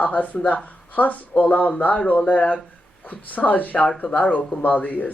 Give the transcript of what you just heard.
Sahasında has olanlar olarak kutsal şarkılar okumalıyız.